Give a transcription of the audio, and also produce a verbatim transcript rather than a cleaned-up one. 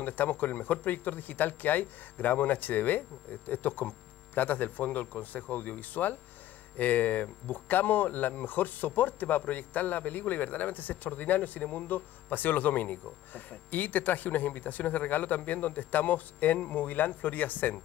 Donde estamos con el mejor proyector digital que hay, grabamos en H D V, esto es con platas del Fondo del Consejo Audiovisual. Eh, buscamos el mejor soporte para proyectar la película y verdaderamente es extraordinario Cinemundo Paseo Los Dominicos. Perfecto. Y te traje unas invitaciones de regalo también donde estamos en Moviland Florida Center.